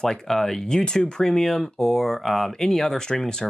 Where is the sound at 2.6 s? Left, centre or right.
Centre.